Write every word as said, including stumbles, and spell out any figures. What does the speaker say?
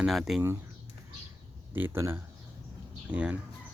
Nating dito na. Ayan.